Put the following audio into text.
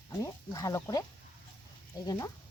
আমি ভালো করে এই জন্য।